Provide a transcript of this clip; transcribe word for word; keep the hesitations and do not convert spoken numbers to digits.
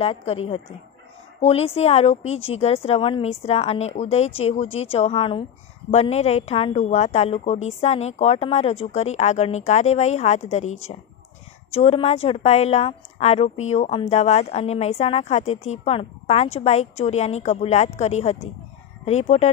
કરી હતી. પોલીસે આરોપી જીગર શ્રવણ મિશ્રા અને ઉદય ચેહુજી ચૌહાણુ, બંને રહેઠાણ ઢુવા, તાલુકો ડીસાને કોર્ટમાં રજૂ કરી આગળની કાર્યવાહી હાથ ધરી છે. ચોરમાં ઝડપાયેલા આરોપીઓ અમદાવાદ અને મહેસાણા ખાતેથી પણ પાંચ બાઇક ચોર્યાની કબૂલાત કરી હતી. રિપોર્ટર.